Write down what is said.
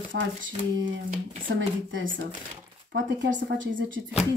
Să meditezi, poate chiar să faci exercițiu fizic.